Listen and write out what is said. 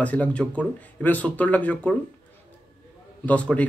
80 লাখ যোগ করুন, ইভেন 70 লাখ যোগ করুন, 10 কোটি।